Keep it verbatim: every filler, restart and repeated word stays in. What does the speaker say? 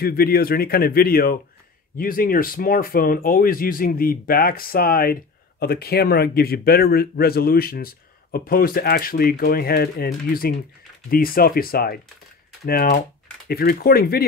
YouTube videos or any kind of video using your smartphone, always using the back side of the camera gives you better re- resolutions opposed to actually going ahead and using the selfie side. Now, if you're recording video,